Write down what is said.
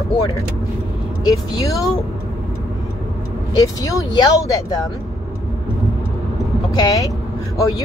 Order. If you yelled at them, okay, or you